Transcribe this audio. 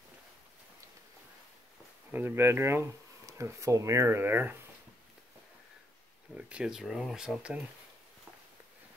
Another bedroom. Got a full mirror there. The kids' room or something.